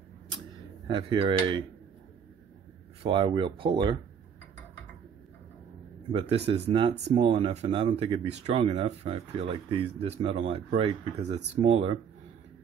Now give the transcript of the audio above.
I have here a flywheel puller, but this is not small enough, and I don't think it'd be strong enough. I feel like this metal might break because it's smaller.